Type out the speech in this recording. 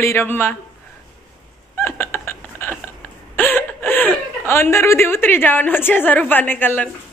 રમવા અંદર સુધી ઉતરી જવાનો છે સ્વરૂપાને કલર.